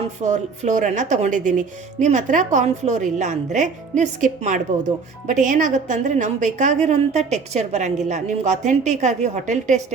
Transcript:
ಫ್ಲೋರನ್ನು ತೊಗೊಂಡಿದ್ದೀನಿ. ನಿಮ್ಮ ಹತ್ರ ಕಾರ್ನ್ಫ್ಲೋರ್ ಇಲ್ಲ ಅಂದರೆ ನೀವು ಸ್ಕಿಪ್ ಮಾಡ್ಬೋದು. ಬಟ್ ಏನಾಗುತ್ತಂದರೆ ನಮ್ಗೆ ಬೇಕಾಗಿರೋಂಥ ಟೆಕ್ಸ್ಚರ್ ಬರೋಂಗಿಲ್ಲ. ನಿಮ್ಗೆ ಅಥೆಂಟಿಕ್ ಆಗಿ ಹೋಟೆಲ್ ಟೇಸ್ಟ್.